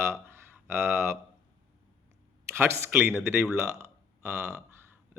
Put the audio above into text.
Huts ക്ലീനെതിരെയുള്ള.